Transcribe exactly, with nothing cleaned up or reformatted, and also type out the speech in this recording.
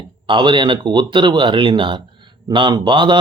அவர் எனக்கு உத்தரவு அருளினார். நான் பாதாள.